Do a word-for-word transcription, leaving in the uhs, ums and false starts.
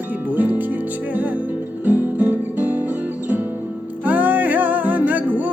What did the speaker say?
I błękicie. A ja na